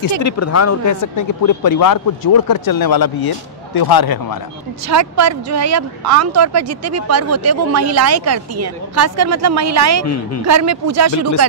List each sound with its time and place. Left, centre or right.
0.2 s a man's voice: left
4.8 s speech: right
10.0 s a man's voice: left
10.4 s speech: right